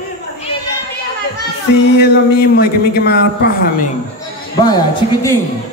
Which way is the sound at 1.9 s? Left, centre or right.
Left.